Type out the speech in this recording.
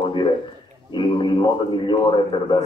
Dire, il modo migliore per dare